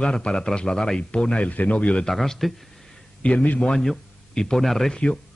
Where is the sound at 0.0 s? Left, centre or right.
Centre.